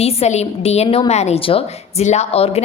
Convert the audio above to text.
C Saleem, DNO manager, ജില്ലാ.